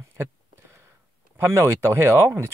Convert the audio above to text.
판매하고 있다고 해요.